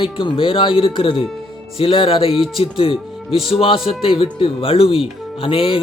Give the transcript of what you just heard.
வேறாயிருக்கிறது. சிலர் அதை இச்சித்து விசுவாசத்தை விட்டு வழுவி அநேக.